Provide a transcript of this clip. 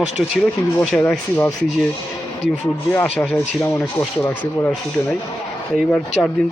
নষ্ট ছিল, কিন্তু বসায় রাখছি, ভাবছি যে ডিম ফুটবে, আশায় ছিলাম, অনেক কষ্ট লাগছে, পরে আর ফুটে নাই। তাই এবার 4 দিন।